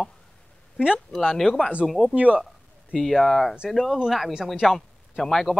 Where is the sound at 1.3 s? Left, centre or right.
Centre.